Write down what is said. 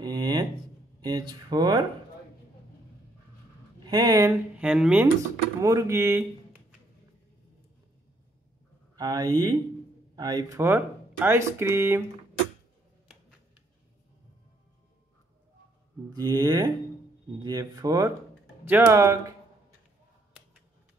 H, H for hen, hen means murgi. I, I for ice cream. J, J for jug.